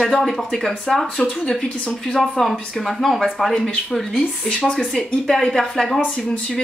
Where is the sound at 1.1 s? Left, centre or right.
Left.